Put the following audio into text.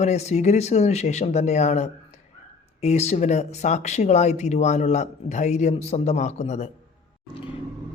സ്വീകരിച്ചതിനു ശേഷം തന്നെയാണ് യേശുവിന് സാക്ഷികളായി തീരുവാനുള്ള ധൈര്യം സ്വന്തമാക്കുന്നത്.